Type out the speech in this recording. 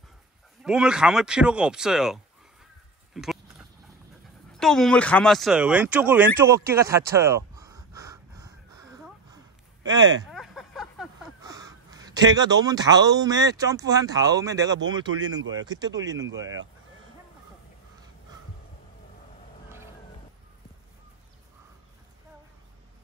몸을 감을 필요가 없어요. 또 몸을 감았어요. 왼쪽 어깨가 다쳐요. 예. 걔가 넘은 다음에 점프한 다음에 내가 몸을 돌리는 거예요. 그때 돌리는 거예요.